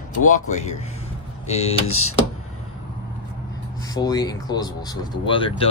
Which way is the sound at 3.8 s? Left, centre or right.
Centre.